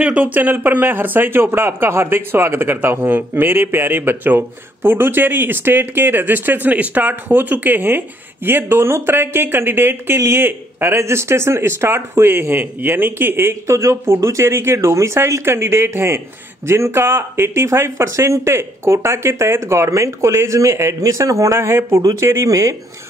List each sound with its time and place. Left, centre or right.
0.0 s speech: right
11.0 s speech: right
22.5 s speech: right